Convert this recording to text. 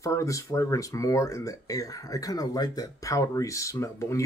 This fragrance more in the air. I kind of like that powdery smell, but when you